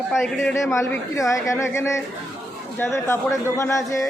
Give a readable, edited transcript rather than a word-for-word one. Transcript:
পাইকারি রেটে মাল বিক্রি হয়। কেন এখানে যাদের কাপড়ের দোকান আছে।